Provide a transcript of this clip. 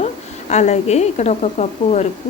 అలాగే ఇక్కడ ఒక కప్పు వరకు.